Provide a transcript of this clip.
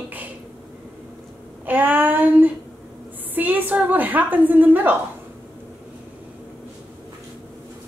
And see sort of what happens in the middle.